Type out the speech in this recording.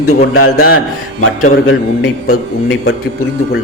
கொண்டால்தான் மற்றவர்கள் உன்னை பற்றி புரிந்து கொள்ள.